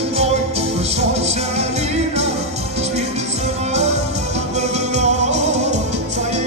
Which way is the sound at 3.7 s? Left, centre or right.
Centre.